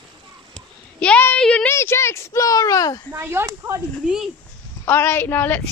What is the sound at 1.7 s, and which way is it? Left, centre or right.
A woman's voice, left.